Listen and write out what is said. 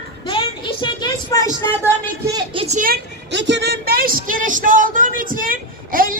Ben işe geç başladığım için 2005 girişli olduğum için 50.